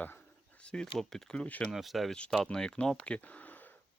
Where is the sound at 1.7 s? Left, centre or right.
Centre.